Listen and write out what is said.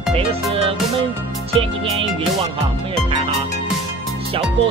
这个是我们前几天预的网哈，我们来看哈，效果。